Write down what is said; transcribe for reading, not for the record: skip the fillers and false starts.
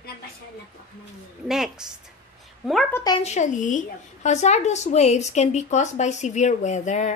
Nabasa na po ako. Next. More potentially, hazardous waves can be caused by severe weather.